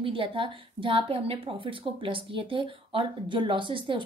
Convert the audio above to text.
भी दिया था जहाँ पे हमने प्रॉफिट्स को प्लस किए थे और जो लॉसेस थे।